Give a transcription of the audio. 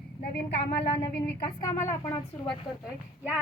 नवीन कामाला, नवीन विकास कामाला आपण आज सुरुवात करतोय. या.